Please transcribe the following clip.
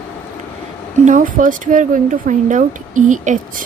Now first we are going to find out EH.